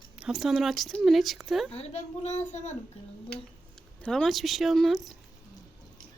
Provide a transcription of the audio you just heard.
Hafsanur açtın mı? Ne çıktı? Yani ben bunu asamadım, kırıldı. Tamam aç, bir şey olmaz.